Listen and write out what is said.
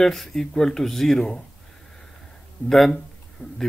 Equal to 0, then the